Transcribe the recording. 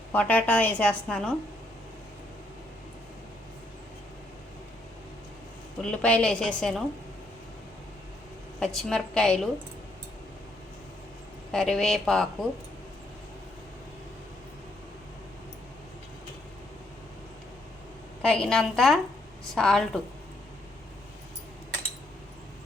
Potato వేసేస్తున్నాను. ఉల్లిపాయలు వేసేసాను, పచ్చిమిరపకాయలు, కరివేపాకు, తగినంత సాల్టు.